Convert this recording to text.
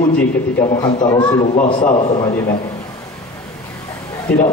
Uji ketika menghantar Rasulullah SAW ke Madinah. Tidak.